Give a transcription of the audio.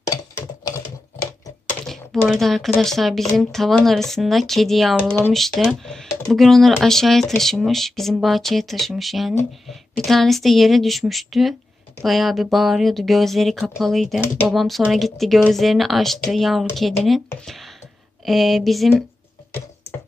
Bu arada arkadaşlar bizim tavan arasında kedi yavrulamıştı. Bugün onları aşağıya taşımış. Bizim bahçeye taşımış yani. Bir tanesi de yere düşmüştü. Bayağı bir bağırıyordu. Gözleri kapalıydı. Babam sonra gitti gözlerini açtı yavru kedinin. Bizim